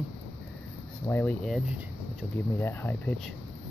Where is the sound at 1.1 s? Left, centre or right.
Centre.